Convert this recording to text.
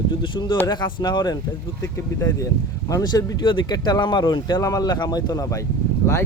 যদি সুন্দর করে কাজ না করেন, ফেসবুক থেকে বিদায় দেন। মানুষের ভিডিও দেখে টেলা মারুন, টেলা মারলে কামাইতো না ভাই। লাইক।